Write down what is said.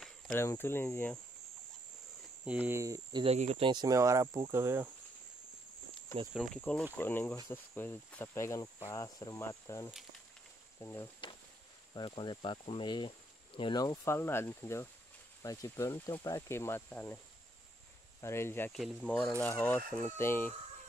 Ela é muito lindinha. E isso aqui que eu tô em cima é uma arapuca, viu? Meus primos que colocou, eu nem gosto dessas coisas de tá pegando pássaro, matando, entendeu? Agora quando é pra comer, eu não falo nada, entendeu? Mas tipo, eu não tenho pra que matar, né? Agora eles, já que eles moram na roça, não tem.